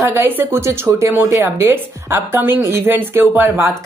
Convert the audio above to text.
Guys कुछ छोटे मोटे updates upcoming events के ऊपर बात।